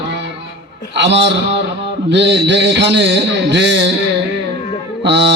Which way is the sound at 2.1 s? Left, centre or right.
Right.